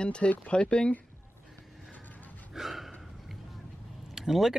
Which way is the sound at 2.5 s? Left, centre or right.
Centre.